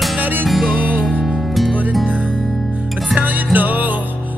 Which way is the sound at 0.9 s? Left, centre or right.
Left.